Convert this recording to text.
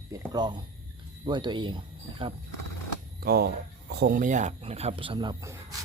เปลี่ยนกรอง ด้วยตัวเองนะครับ ก็คงไม่ยากนะครับสำหรับ